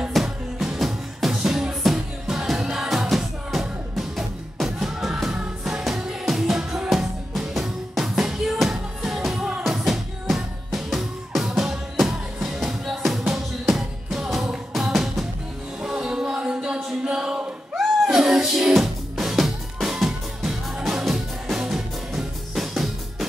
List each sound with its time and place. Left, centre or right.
0.1 s music: centre